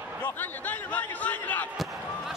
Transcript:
Дальше, дальше, Ваня, Ваня!